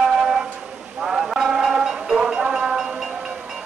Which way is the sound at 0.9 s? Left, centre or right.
Centre.